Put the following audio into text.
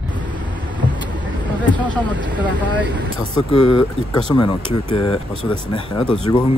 すいません、少々お待ちください。早速1箇所目の休憩場所ですね。あと15分。